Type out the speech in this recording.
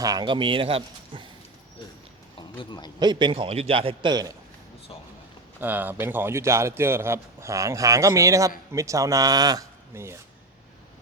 หางก็มีนะครับ ของมืดใหม่ เฮ้ยเป็นของอยุธยาแทรกเตอร์เนี่ย สอง เป็นของอยุธยาแทรกเตอร์นะครับ หางก็มีนะครับ มิตรชาวนานี่